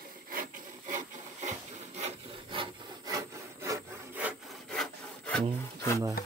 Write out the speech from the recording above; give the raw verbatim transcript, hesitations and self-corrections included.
Ừ, chung là.